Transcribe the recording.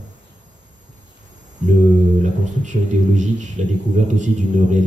La construction idéologique, la découverte aussi d'une réalité.